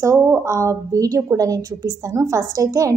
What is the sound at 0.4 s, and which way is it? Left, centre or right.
A woman's voice, right.